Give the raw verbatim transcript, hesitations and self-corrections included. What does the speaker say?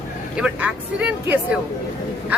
এবার অ্যাক্সিডেন্ট কেসেও।